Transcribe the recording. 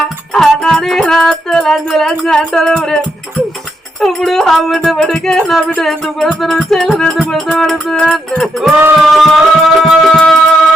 అన్నా లంజ లంజ అంటారు. ఇప్పుడు ఆ బిడ్డ పడికే నా బిడ్డ ఎందుకు కొడుతున్నావు, చెల్లెని ఎందుకు కొడుతున్నావు అడుగుతున్నా.